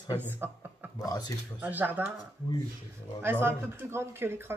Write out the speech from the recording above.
Très bien. Bah, c'est pas Un jardin. Oui, elles sont un peu plus grandes que les croques.